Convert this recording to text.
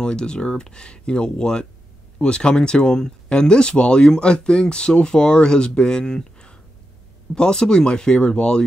Deserved, you know, what was coming to him. And this volume, I think, so far has been possibly my favorite volume.